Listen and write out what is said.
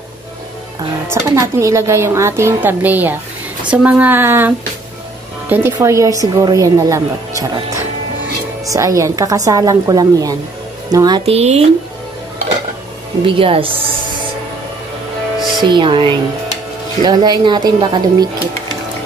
At saka natin ilagay yung ating tableya. So, mga 24 years siguro yan nalambot. Charot. So, ayan. Kakasalang ko lang yan ng ating bigas. So, yan. Lalain natin baka dumikit.